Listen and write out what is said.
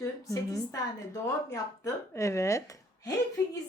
8 tane doğum yaptım. Evet. Hepiniz.